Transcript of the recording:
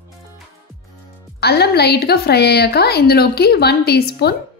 అల్లం లైట్గా ఫ్రై అయ్యాక ఇందులోకి 1 టీ స్పూన్